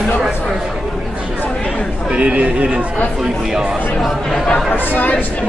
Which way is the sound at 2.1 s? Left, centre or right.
Right.